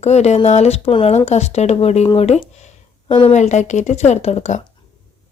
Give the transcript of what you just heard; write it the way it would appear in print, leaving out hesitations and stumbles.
ഒരു 4 സ്പൂണോളം കസ്റ്റേർഡ് പൊടിയും കൂടി ഒന്ന് മെൽട്ടാക്കിയിട്ട് ചേർത്ത് കൊടുക്കാം.